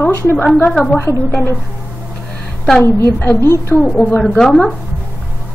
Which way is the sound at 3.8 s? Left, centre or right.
Left.